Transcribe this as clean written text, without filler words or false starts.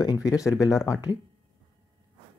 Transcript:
Inferior cerebellar artery.